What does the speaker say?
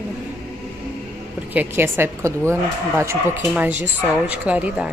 Porque aqui essa época do ano bate um pouquinho mais de sol e de claridade.